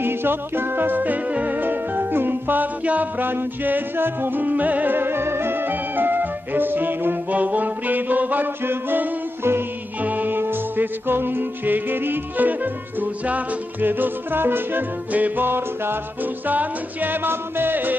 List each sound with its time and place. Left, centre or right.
0.0 s music: right